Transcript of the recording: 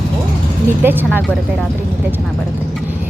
ನಿದ್ದೆ ಚೆನ್ನಾಗಿ ಬರುತ್ತೆ, ರಾತ್ರಿ ನಿದ್ದೆ ಚೆನ್ನಾಗಿ ಬರುತ್ತೆ.